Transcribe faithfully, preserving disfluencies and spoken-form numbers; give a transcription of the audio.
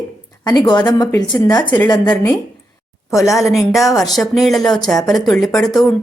అని గోదమ్మ పిలిచిందా చెల్లెలందరినీ. పొలాల నిండా వర్షపు నీళ్లలో చేపలు తుళ్ళిపడుతూ.